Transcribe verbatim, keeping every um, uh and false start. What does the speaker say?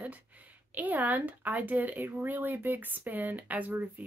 And I did a really big spin as a review.